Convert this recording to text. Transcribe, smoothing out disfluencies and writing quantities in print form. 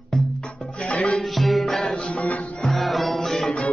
كاين شي ناس.